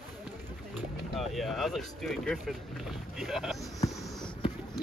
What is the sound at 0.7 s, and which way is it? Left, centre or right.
Speech, centre.